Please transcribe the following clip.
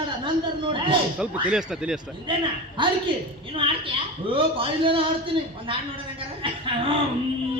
ನಂದರ್ ನೋಡಿ. ಸ್ವಲ್ಪ ತಲೆ ಅಷ್ಟ, ತಲೆ ಅಷ್ಟ. ನಿಂದೇನ? ಹಾಡ್ಕಿ. ನೀನು ಹಾಡ್ತೀಯಾ? ಓ, ಬಾಯಿಲೇನ ಹಾಡ್ತೀನಿ. ಒಂದ್ ಹಾಡು ನೋಡೋಣ ಹಂಗಾರ.